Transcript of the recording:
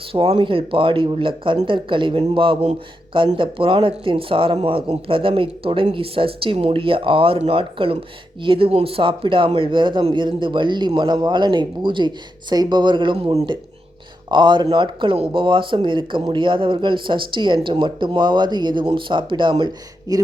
சுவாமிகள் பாடியுள்ள கந்தர் கலிவெண்பாவும் கந்த புராணத்தின் சாரமாகும். பிரதமை தொடங்கி சஷ்டி முடிய 6 நாட்களும் எதுவும் சாப்பிடாமல் விரதம் இருந்து வள்ளி மணவாளனை பூஜை செய்பவர்களும் உண்டு. 6 நாட்களும் உபவாசம் இருக்க முடியாதவர்கள் சஷ்டி அன்று மட்டுமாவது எதுவும் சாப்பிடாமல்.